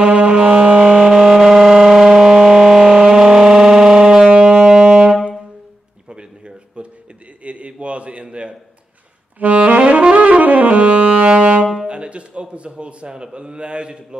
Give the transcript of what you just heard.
You probably didn't hear it, but it was in there. And it just opens the whole sound up, allows you to blow.